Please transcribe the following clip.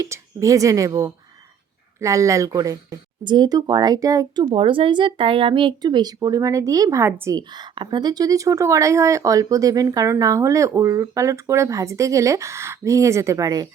ভেজে নেব লাল লাল করে। যেহেতু কড়াইটা একটু বড় সাইজের, তাই আমি একটু বেশি পরিমাণে দিয়েই ভাজছি। আপনাদের যদি ছোট কড়াই হয় অল্প দেবেন, কারণ না হলে উলট পালট করে ভাজতে গেলে ভেঙে যেতে পারে।